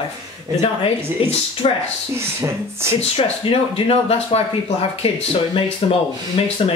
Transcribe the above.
They don't age. It's stress. It's stress. Do you know? That's why people have kids. So it makes them old. It makes them